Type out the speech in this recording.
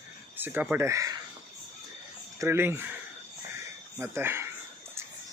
ಸಿಕ್ಕಾಪಟ್ಟೆ ಥ್ರಿಲ್ಲಿಂಗ್ ಮತ್ತು.